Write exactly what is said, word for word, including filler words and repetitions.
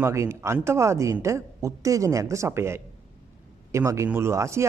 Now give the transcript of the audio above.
එමගින් අන්තවාදීන්ට උත්තේජනයක්ද සපයයි. එමගින් මුළු ආසියාවම.